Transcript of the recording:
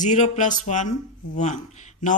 0 plus 1, 1. Now